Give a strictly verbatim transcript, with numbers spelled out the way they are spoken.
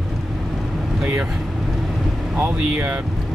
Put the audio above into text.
The, uh, all the uh,